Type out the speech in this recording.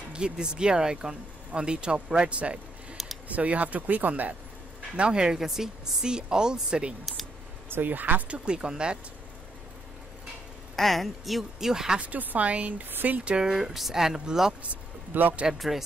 this gear icon on the top right side. So you have to click on that. Now here you can see all settings. So you have to click on that, and you have to find filters and blocked address.